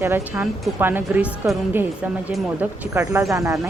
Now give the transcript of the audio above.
त्याला छान तुपानं ग्रीस करून घ्यायचं, म्हणजे मोदक चिकटला जाणार नाही.